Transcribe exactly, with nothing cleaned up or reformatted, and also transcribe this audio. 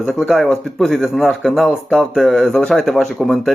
Закликаю вас, підписуйтесь на наш канал, ставте, залишайте ваші коментарі.